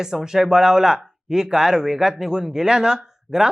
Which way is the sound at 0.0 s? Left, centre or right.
Centre.